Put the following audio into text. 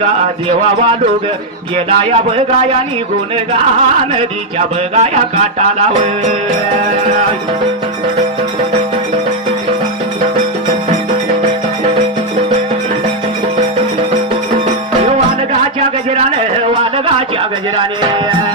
देवा वालोग गेला या बघाया निघून गा नदीच्या बघाया काटाला. वालगाच्या गजराने, वालगाच्या गजराने.